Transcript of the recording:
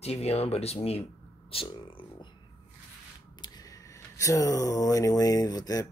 TV on, but it's mute. So anyway, with that